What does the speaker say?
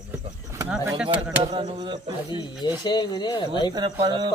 అది వేసేయగానే.